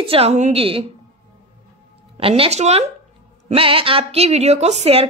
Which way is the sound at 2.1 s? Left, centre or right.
Right.